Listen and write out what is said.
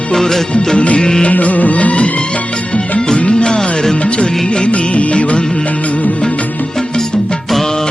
പുറത്തു നിന്നു പുന്നാരം ചൊല്ലി നീ വന്നു.